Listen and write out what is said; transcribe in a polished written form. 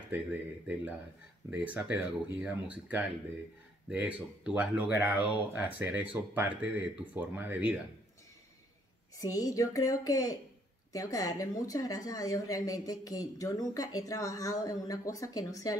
De esa pedagogía musical, de eso. Tú has logrado hacer eso parte de tu forma de vida. Sí, yo creo que tengo que darle muchas gracias a Dios realmente que yo nunca he trabajado en una cosa que no sea